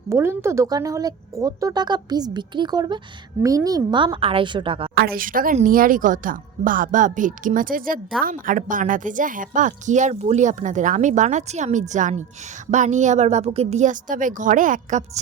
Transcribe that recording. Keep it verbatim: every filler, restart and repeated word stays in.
বলুন তো দোকানে হলে কত টাকা পিস বিক্রি করবে? মিনিমাম আড়াইশো টাকা। আড়াইশো টাকা নেয়ারই কথা। বাবা, ভেটকি মাছের যা দাম আর বানাতে যা হ্যাপা, কি আর বলি আপনাদের। আমি বানাচ্ছি, আমি জানি। বানিয়ে আবার বাবুকে দিয়ে আসতে হবে ঘরে এক কাপ।